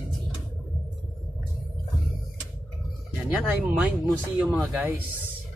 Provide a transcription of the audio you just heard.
Yan ay Mind Museum mga guys.